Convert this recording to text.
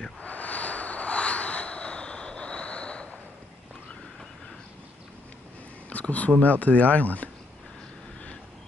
Let's go swim out to the island.